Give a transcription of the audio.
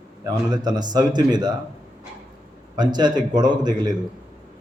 ఏమన్నా తన సవితి మీద పంచాయతీ గొడవకు దిగలేదు.